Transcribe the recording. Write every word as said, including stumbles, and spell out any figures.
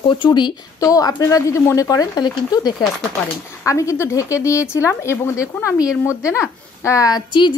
কচুরি। তো আপনারা যদি মনে করেন তাহলে কিন্তু দেখে আসতে পারেন। আমি কিন্তু ঢেকে দিয়েছিলাম এবং দেখুন আমি এর মধ্যে না চিজ।